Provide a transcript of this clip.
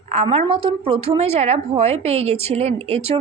আমার মতন প্রথমে যারা ভয় পেয়ে গেছিলেন এঁচোড়।